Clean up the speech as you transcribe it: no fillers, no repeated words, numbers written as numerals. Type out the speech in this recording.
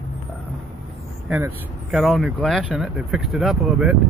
And it's got all new glass in it. They fixed it up a little bit.